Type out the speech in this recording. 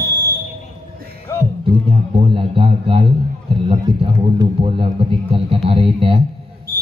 Tentunya bola gagal, terlebih dahulu bola meninggalkan arena.